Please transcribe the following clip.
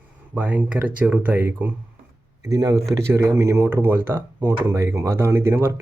ഭയങ്കര ചെറുതായിരിക്കും. ഇതിനകത്തൊരു ചെറിയ മിനി മോട്ടോർ പോലത്തെ മോട്ടോർ ഉണ്ടായിരിക്കും. അതാണ് ഇതിനെ വർക്ക്.